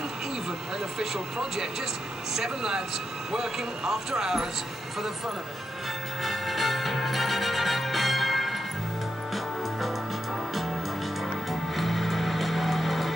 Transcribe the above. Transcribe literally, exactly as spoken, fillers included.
Even an official project, just seven lads working after hours for the fun of it.